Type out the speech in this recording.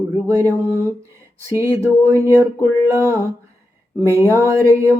മുഴുവനും സീദോന്യർക്കുള്ള മെയാരയും.